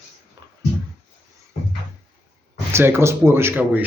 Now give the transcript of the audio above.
Це як розпорочка вийшла.